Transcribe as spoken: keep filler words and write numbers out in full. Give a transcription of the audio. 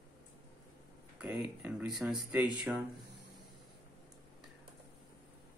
Ok, en Reason Station.